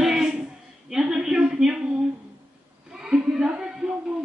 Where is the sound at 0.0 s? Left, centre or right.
Centre.